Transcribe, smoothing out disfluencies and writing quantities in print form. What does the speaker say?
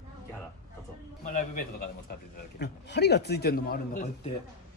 木原達夫。まあ、ライブベイトとかでも使っていただける。針がついてるのもあるんだ、こうやって。